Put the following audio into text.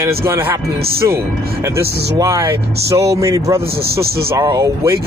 And it's going to happen soon. And this is why so many brothers and sisters are awakening.